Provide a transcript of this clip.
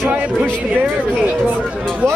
Try and push the barricades. What?